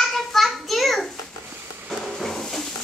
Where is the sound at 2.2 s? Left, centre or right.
Centre.